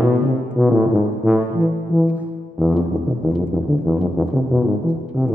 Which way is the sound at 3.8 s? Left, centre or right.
Centre.